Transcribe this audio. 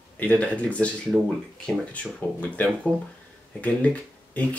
إذا هاد l'exercice الأول كما كتشوفوا قدامكم قال لك.